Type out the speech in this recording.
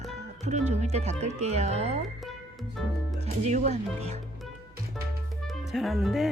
풀은 좀 이따 닦을게요. 자, 이제 요거 하면 돼요. 잘하는데?